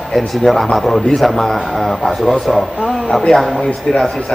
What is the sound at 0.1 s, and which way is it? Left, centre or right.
A man's voice, centre.